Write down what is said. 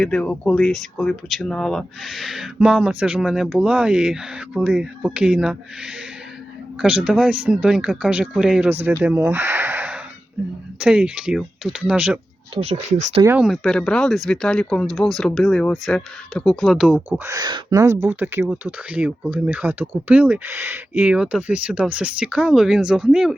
Відео колись, коли починала. Мама це ж у мене була, і коли покійна, каже, давай, донька, каже, курей розведемо. Це і хлів. Тут у нас же теж хлів стояв, ми перебрали, з Віталіком вдвох зробили оце таку кладовку. У нас був такий отут хлів, коли ми хату купили, і от сюди все стікало, він зогнив.